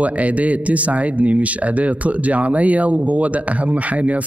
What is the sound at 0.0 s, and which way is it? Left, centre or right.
Speech, right.